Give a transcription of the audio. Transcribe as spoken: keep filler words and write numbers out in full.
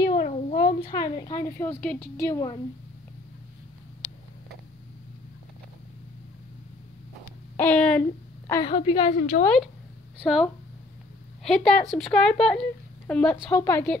In a long time, and it kind of feels good to do one. And I hope you guys enjoyed. So hit that subscribe button, and let's hope I get